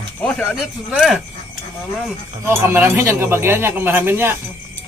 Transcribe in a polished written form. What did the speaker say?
Oh, si Adit sebenarnya. Maman. Oh, kameramen jangan kebagiannya, kameramennya.